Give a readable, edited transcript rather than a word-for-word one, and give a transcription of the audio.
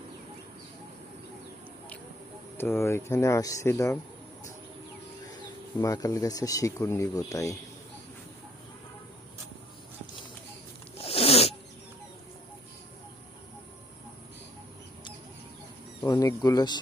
তো এখানে আসছিলাম মাকাল গাছের শিকড় নিব, তাই। অনেকগুলো।